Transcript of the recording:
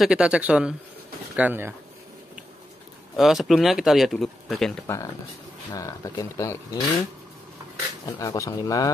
Kita cek sound kan ya. Sebelumnya kita lihat dulu bagian depan. Nah, bagian depan kayak gini, NA05.